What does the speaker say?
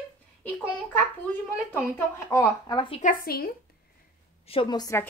e com o capuz de moletom. Então, ó, ela fica assim. Deixa eu mostrar aqui.